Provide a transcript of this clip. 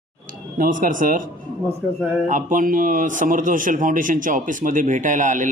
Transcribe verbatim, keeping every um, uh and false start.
नमस्कार सर. नमस्कार साहेब. आपण अ, समर्थ सोशल फाउंडेशनच्या ऑफिसमध्ये भेटायला आलेला.